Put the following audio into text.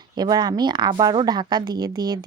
এবার আমি আবারও ঢাকা দিয়ে দিয়ে।